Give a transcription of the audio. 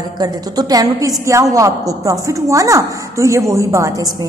कर देते हो, तो 10 रुपीज क्या हुआ, आपको प्रॉफिट हुआ ना। तो ये वही बात है इसमें।